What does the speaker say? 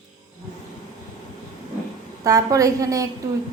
তারপর এখানে একটু।